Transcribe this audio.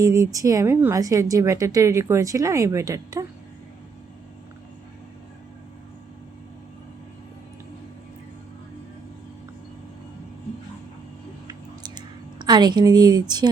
দিয়ে দিচ্ছি আমি মাছের যে ব্যাটারটা রেডি করেছিলাম এই ব্যাটারটা। আর এখানে দিয়ে দিচ্ছি।